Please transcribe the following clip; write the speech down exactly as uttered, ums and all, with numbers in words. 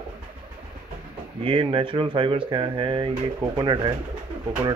ये natural fibres क्या है, ये कोकोनट है, कोकोनट।